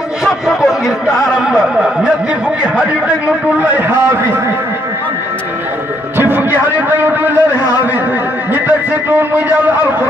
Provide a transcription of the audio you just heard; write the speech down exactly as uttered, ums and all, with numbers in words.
Sopp ko ngir taaram ba ñetti fukki xat yu teg lu dul lay xaafis, ci fukki xat yu teg lu dul lay xaafis, ñi teg si tuur muy jàll alquran.